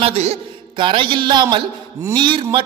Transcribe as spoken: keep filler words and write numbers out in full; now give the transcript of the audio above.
கரையில்லாமல் நீர்.